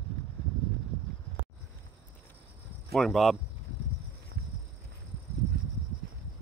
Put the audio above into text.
Morning, Bob.